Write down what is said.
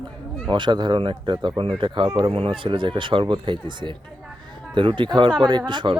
অসাধারণ একটা, তখন ওইটা খাওয়ার পরে মনে হচ্ছিল যে একটা শরবত খাইতেছি আর কি। তো রুটি খাওয়ার পরে একটু শরবত।